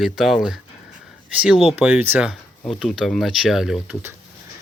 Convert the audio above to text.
Літали. Всі лопаються отут, в началі, отут.